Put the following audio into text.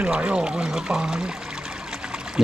ไหลออกเลยครับปลาเนี่ย